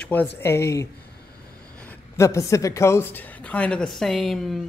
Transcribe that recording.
Was the Pacific Coast, kind of the same.